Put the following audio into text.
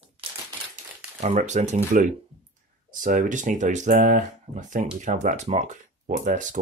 I'm representing blue. So we just need those there, and I think we can have that to mark what their score.